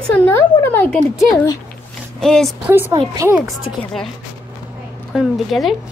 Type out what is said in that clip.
So now what am I going to do is place my pigs together. Put them together.